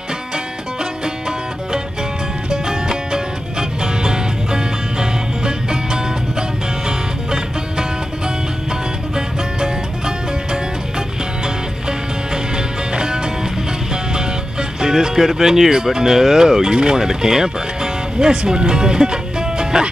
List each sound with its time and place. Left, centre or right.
2.5 s music: centre
9.1 s music: centre
12.5 s music: centre
14.1 s speech: centre